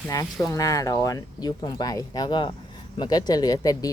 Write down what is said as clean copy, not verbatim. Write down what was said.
นะช่วงหน้าร้อนยุบลงไป แล้วก็มันก็จะเหลือแต่ดิน